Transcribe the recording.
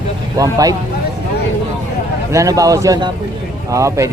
1.5? Wala na bawas yun? Oo, pwede.